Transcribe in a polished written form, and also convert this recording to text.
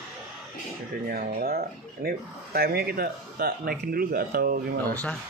Udah nyala. Ini time-nya kita tak naikin dulu gak atau gimana? Nggak usah.